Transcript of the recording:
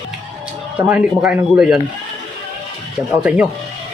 Sa mga hindi kumakain ng gulay dyan, shout out sa inyo.